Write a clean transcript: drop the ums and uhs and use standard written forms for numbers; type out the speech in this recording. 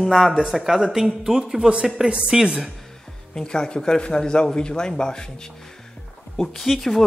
Nada, essa casa tem tudo que você precisa. Vem cá que eu quero finalizar o vídeo lá embaixo, gente. O que que